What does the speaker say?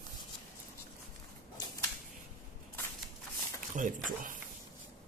Rien du tout.